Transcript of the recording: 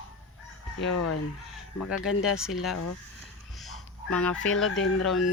Yun. Magaganda sila, oh. Mga philodendron.